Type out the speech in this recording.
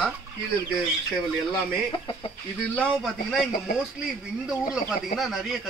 கீழே இருக்க சேவல் எல்லாமே. இது இல்லாமல் பார்த்தீங்கன்னா இங்கே மோஸ்ட்லி இந்த ஊரில் பார்த்தீங்கன்னா நிறைய.